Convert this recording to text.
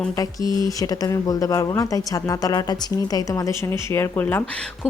কোনটা কি সেটা তো আমি বলতে পারবো না, তাই ছাদনাতলাটা চিনি, তাই তোমাদের সঙ্গে শেয়ার করলাম। খুব।